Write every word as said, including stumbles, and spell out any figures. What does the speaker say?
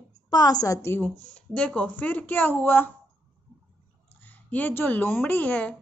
पास आती हूँ। देखो फिर क्या हुआ, ये जो लोमड़ी है।